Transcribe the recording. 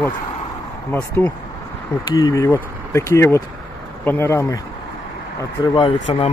Вот мосту у Киеве. И вот такие вот панорамы открываются нам.